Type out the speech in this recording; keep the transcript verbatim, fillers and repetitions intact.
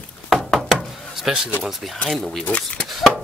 Especially the ones behind the wheels.